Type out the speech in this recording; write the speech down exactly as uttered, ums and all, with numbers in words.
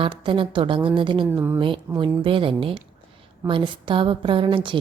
പ്രാർത്ഥന തുടങ്ങുന്നതിന് മുമ്പേ മുൻപേ തന്നെ മനസ്താപ പ്രകടനം.